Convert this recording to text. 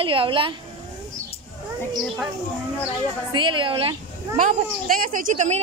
Le iba a hablar. Sí, le iba a hablar. Vamos, pues, tenga este bichito, mire.